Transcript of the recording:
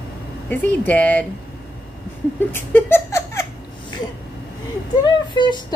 Is he dead? Did our fish